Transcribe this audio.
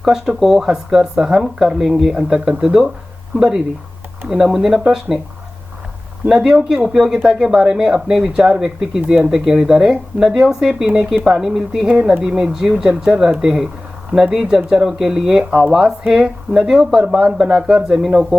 कष्ट को हंसकर सहन कर लेंगे ಅಂತಕ್ಕಂಥದ್ದು ಬರೀರಿ. ಇನ್ನು ಮುಂದಿನ ಪ್ರಶ್ನೆ, नदियों की उपयोगिता के बारे में अपने विचार व्यक्त कीजिए ಅಂತ ಕೇಳಿದ್ದಾರೆ. नदियों से पीने की पानी मिलती है। नदी में जीव जलचर रहते हैं। नदी जलचरों के लिए आवास है। नदियों पर बांध बनाकर जमीनों को।